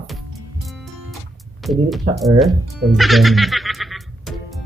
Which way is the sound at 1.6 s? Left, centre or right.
Centre.